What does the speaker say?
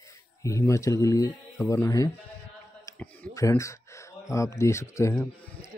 हिमाचल के लिए रवाना है। फ्रेंड्स, आप देख सकते हैं।